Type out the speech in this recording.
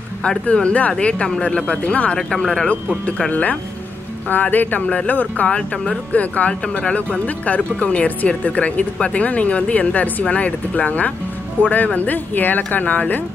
அடுத்தது வந்து அதே டம்ளரில் பார்த்தீங்கன்னா அரை டம்ளர் அளவுக்கு பொட்டுக்கடலை, அதே டம்ளரில் ஒரு கால் டம்ளர் அளவுக்கு வந்து கருப்பு கவுனி அரிசி எடுத்துக்கிறேன். இதுக்கு பார்த்தீங்கன்னா நீங்கள் வந்து எந்த அரிசி வேணால் எடுத்துக்கலாங்க. கூடவே வந்து ஏலக்காய் 4.